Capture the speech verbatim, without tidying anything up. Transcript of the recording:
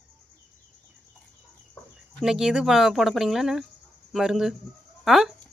இன்னைக்கு இது ப- போட போகிறீங்களா என்ன மருந்து? ஆ.